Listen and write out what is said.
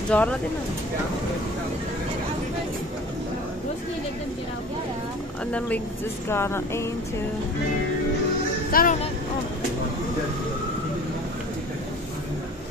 झर्न दिन। And then we just gonna into. Oh.